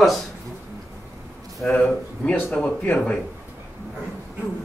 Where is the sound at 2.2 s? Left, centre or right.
Centre.